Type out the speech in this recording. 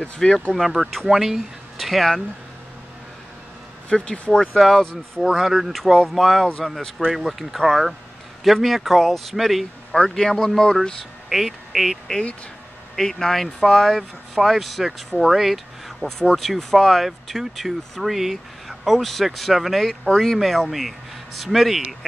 It's vehicle number 2010, 54,412 miles on this great looking car. Give me a call, Smitty, Art Gamblin Motors, 888-895-5648 or 425-223-0678, or email me, Smitty,